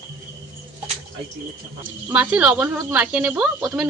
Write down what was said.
মাছে লবণ হলুদ মাখিয়ে নেব। প্রথমে।